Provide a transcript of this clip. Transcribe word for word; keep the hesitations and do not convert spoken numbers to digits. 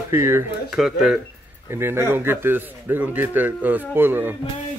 Here, cut that, and then they're gonna get this. They're gonna get that uh, spoiler on.